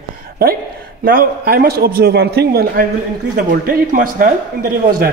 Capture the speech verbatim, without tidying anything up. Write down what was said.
Right? Now I must observe one thing, when I will increase the voltage, it must run in the reverse direction.